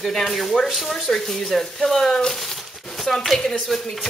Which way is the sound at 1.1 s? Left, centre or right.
Centre.